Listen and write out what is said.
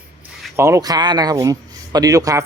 ของลูกค้านะครับผมพอดีลูกค้า